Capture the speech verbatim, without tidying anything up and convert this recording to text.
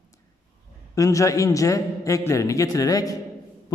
Inca ince eklerini getirerek.